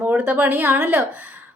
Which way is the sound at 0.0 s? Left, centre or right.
Right.